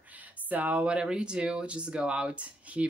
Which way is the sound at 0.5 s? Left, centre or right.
Right.